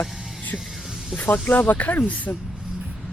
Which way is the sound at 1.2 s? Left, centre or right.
Left.